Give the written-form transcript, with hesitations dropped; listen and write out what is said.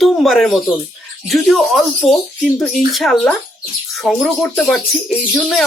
প্রথমবারের মতন, যদিও অল্প, কিন্তু ইনশাআল্লাহ সংগ্রহ করতে পারছি, এই জন্যই।